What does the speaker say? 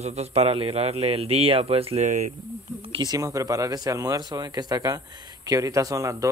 Nosotros para alegrarle el día, pues le quisimos preparar este almuerzo que está acá, que ahorita son las 2.